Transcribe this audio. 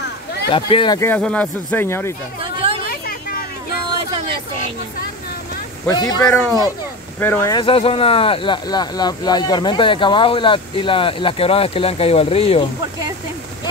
Las piedras aquellas son las señas ahorita. No, esa no es seña. Pues sí, pero esas son la tormenta de acá abajo y las quebradas que le han caído al río. ¿Por qué este?